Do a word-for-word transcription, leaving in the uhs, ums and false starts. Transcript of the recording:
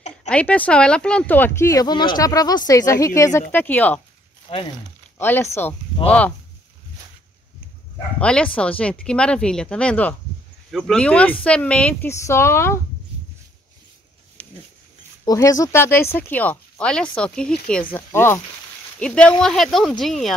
Aí, pessoal, ela plantou aqui, eu vou mostrar pra vocês a riqueza que tá aqui, ó. Olha, Olha só, ó. Olha só, gente, que maravilha, tá vendo, ó? Eu plantei. De uma semente só, o resultado é esse aqui, ó. Olha só, que riqueza, ó. E deu uma redondinha.